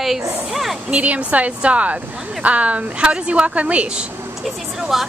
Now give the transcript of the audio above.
Yeah, medium-sized dog. Wonderful. How does he walk on leash? He's easy to walk.